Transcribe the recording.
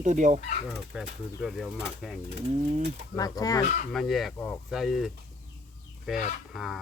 ตัวเดียว เออ 80 ตัวเดียวมากแห้งอยู่ อืม แล้วก็มาแยกออกใส่ 85